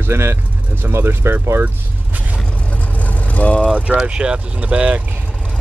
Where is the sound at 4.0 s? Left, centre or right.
Right.